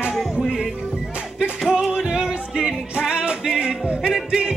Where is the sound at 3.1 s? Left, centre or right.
Right.